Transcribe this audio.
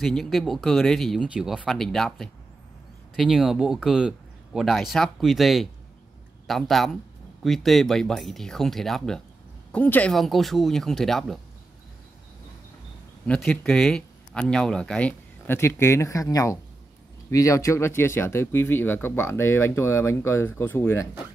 Thì những cái bộ cơ đấy thì cũng chỉ có Phan Đình đáp thôi. Thế nhưng mà bộ cơ của đài sáp QT 88, QT 77 thì không thể đáp được. Cũng chạy vòng cao su nhưng không thể đáp được. Nó thiết kế ăn nhau là cái nó thiết kế nó khác nhau. Video trước đã chia sẻ tới quý vị và các bạn đây, bánh cao su đây này.